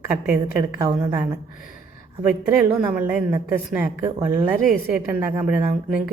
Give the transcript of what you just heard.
Cut ചെയ്തിട്ട് എടുക്കാവുന്നതാണ്. അപ്പോൾ ഇത്രയേ ഉള്ളൂ നമ്മളുടെ ഇന്നത്തെ സ്നാക്ക്. വളരെ ഈസി ആയിട്ട് ഉണ്ടാക്കാൻ പറ്റും. നിങ്ങൾക്ക്.